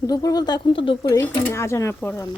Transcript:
দুপুর বলতে এখন তো দুপুরেই, মানে আজানের পর রান্না।